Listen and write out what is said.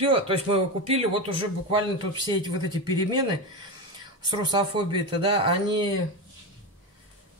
То есть мы его купили, вот уже буквально тут все эти вот эти перемены с русофобией-то, да, они.